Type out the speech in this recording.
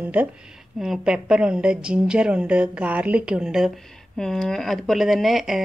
പെപ്പറുണ്ട്, ജിഞ്ചറുണ്ട്, ഗാർലിക്കുണ്ട്, അതുപോലെ തന്നെ.